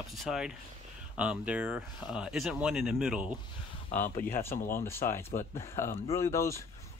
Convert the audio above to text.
Opposite side. There isn't one in the middle, but you have some along the sides. But really those